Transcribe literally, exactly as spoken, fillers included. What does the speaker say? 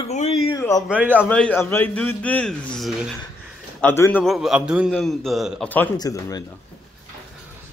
Where are you? I'm right. I'm right. I'm right doing this. I'm doing the. I'm doing them. The. I'm talking to them right now.